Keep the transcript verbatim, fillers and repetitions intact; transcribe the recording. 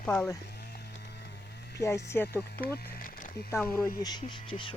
Пали. П'ять сіток тут і там вроді шість чи що.